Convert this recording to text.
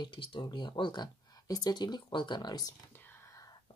ერთის ტოლია ყველგან. ეს წერტილი ყველგან არის.